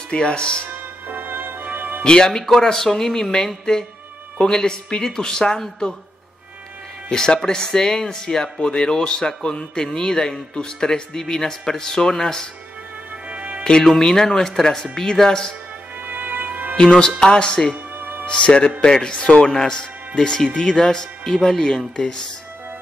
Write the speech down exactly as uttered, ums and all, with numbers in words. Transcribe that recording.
Angustias. Guía mi corazón y mi mente con el Espíritu Santo, esa presencia poderosa contenida en tus tres divinas personas, que ilumina nuestras vidas y nos hace ser personas decididas y valientes.